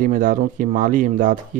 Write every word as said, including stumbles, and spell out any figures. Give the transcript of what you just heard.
इदारों की माली इमदाद की।